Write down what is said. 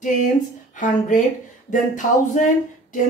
Tens, hundred, then thousand, 10.